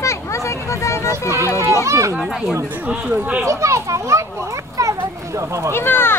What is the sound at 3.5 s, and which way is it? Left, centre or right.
Speech, right.